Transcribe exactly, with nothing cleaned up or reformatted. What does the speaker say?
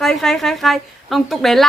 ใครใครใครใครน้องตุ๊กได้